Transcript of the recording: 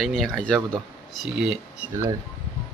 ꯑꯩꯅ ꯍꯦꯛ ꯍꯥꯏꯖꯕꯗꯣ ꯁꯤꯒꯤ ꯁꯤꯗ ꯂꯩꯔꯦ꯫